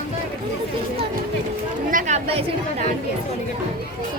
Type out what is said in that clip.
ఇందాక అబ్బాయి డాన్స్.